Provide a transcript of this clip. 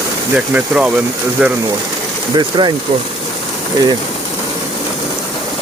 Як ми травимо зерно. Бистренько. І.